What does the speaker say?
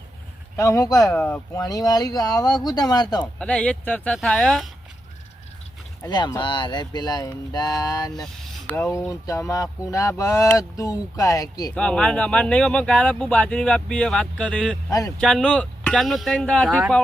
તો હું કોઈ પાણી વાળી આવે કુ તમારે તો? અરે, એ જ ચર્ચા થાય. એટલે મારે પેલા ઈંડા ને ઘઉં, તમાકુ ના બધું ઉકાય કે. તો અમારે નહીં, અમે ગાળા બાજરી વાપી વાત કરી. અને ચારનો 3 દાડાથી.